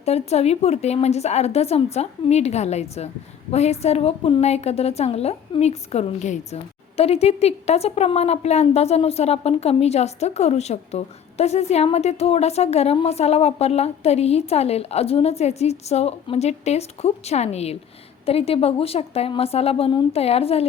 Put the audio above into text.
तर चवीपुरते म्हणजेच अर्धा चमचा मीठ घालायचं व हे सर्व पुन्हा एकत्र चांगलं मिक्स करून घ्यायचं. तर इथे तिखटाचं प्रमाण आपल्या अंदाजानुसार आपण कमी जास्त करू शकतो. तसेच यामध्ये थोडासा गरम मसाला वापरला तरीही चालेल, अजूनच याची चव म्हणजे टेस्ट खूप छान येईल. तर इथे बघू शकताय मसाला बनवून तयार झाले.